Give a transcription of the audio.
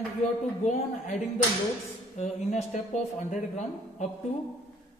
You have to go on adding the loads in a step of 100 gram up to